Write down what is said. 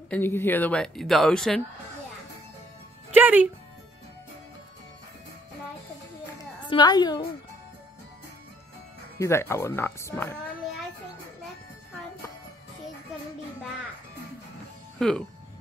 And you can hear the ocean? Yeah. Jetty! And I could hear the ocean. Smile. He's like, I will not smile. Mommy, I think next time she's going to be back. Who?